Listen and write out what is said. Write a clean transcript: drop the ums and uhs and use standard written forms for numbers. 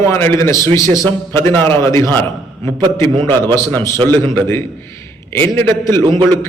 யோவான் எழுதின சுவிசேஷம் 16வது அதிகாரம் 33வது வசனம் சொல்லுகின்றது, என்னிடத்தில் உங்களுக்கு